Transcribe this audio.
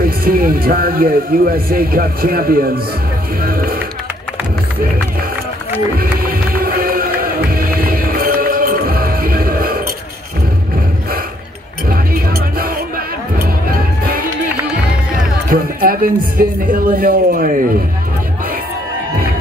16 Target USA Cup champions. From Evanston, Illinois.